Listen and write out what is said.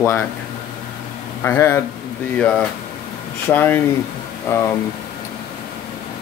Black. I had the shiny